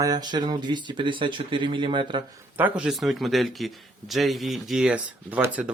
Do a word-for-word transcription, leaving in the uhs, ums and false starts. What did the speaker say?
Має ширину двісті п'ятдесят чотири міліметри. Також існують модельки J V D S двадцять два.